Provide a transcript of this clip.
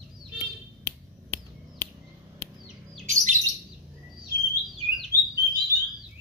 (no speech)